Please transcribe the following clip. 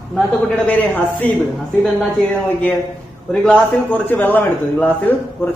ഒന്നാമത്തെ കുട്ടിയുടെ പേര് ഹസീബ്. ഹസീബ് എന്താ ചെയ്തത് നോക്കിയേ. ഒരു ഗ്ലാസ്സിൽ കുറച്ച് വെള്ളം എടുത്തു. ഗ്ലാസ്സിൽ കുറച്ച്